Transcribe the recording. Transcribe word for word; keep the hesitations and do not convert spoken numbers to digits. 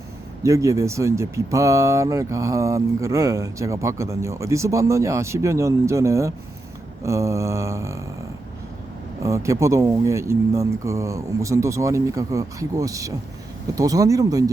여기에 대해서 이제 비판을 가한 거를 제가 봤거든요. 어디서 봤느냐? 십여 년 전에 어, 어, 개포동에 있는 그 무슨 도서관입니까? 그 아이고 씨, 그 도서관 이름도 이제.